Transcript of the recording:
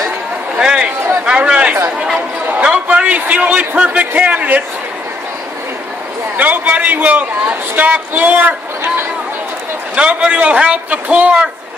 Hey, all right. Nobody's the only perfect candidate. Nobody will stop war. Nobody will help the poor.